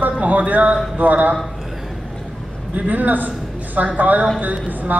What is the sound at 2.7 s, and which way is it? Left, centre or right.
A man's voice, right.